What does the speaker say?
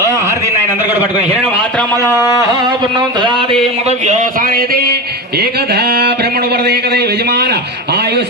హారతి నాయన అందరూ కూడా పట్టుకుని హిరణ్ మాత్రమదా పూర్ణం దదాది మదవ్యోసానేతి ఏకధా బ్రహ్మణ వరద ఏకదై యజమాన ఆయు.